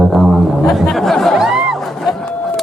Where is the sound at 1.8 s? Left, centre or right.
Centre.